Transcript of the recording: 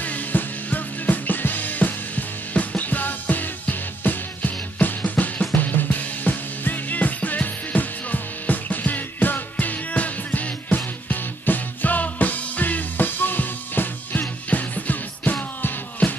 Luften är färdig. Det är stressigt och trångt, det gör ingenting. Jag vill bo i en storstad.